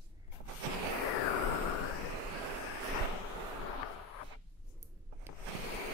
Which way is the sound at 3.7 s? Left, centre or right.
Left.